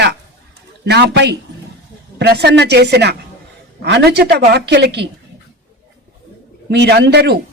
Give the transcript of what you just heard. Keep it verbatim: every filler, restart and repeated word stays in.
నాపై ప్రసన్న చేసిన అనుచిత వ్యాఖ్యలకి మీరందరూ.